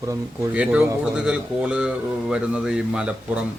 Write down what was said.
ഏറ്റവും കൂടുതൽ കോള് വരുന്നത് ഈ മലപ്പുറം.